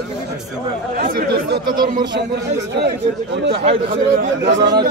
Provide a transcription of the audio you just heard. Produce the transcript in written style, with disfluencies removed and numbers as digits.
تدور مرشوم. انت حيد خلينا.